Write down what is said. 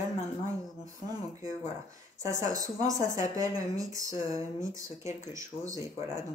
Maintenant, ils en font, donc voilà. Souvent, ça s'appelle mix quelque chose, et voilà. Donc,